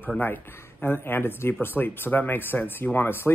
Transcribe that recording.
Per night, and it's deeper sleep. So that makes sense. You want to sleep.